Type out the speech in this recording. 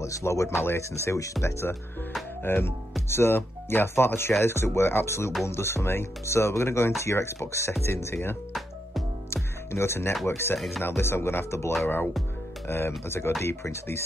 It's lowered my latency, which is better. So yeah, I thought I'd share this because it worked absolute wonders for me. So we're going to go into your Xbox settings here. You go to network settings. Now this I'm going to have to blur out as I go deeper into these.